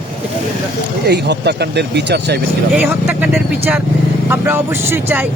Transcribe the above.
এই হত্যাকাণ্ডের বিচার চাইবেন কিনা? এই হত্যাকাণ্ডের বিচার আমরা অবশ্যই চাই।